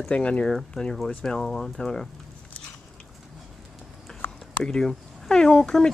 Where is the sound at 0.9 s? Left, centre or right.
Centre.